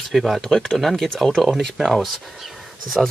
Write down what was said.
Pedal drückt und dann geht das Auto auch nicht mehr aus. Es ist also